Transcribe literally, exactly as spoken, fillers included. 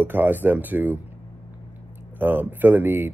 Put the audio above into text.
Cause them to um, feel a need.